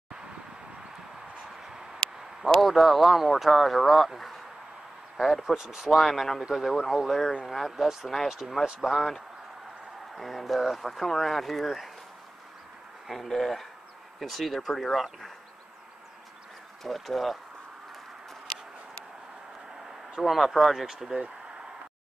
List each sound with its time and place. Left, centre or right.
1.6 s a sound: centre
2.4 s speech: centre
13.1 s speech: centre
16.8 s speech: centre
20.2 s speech: centre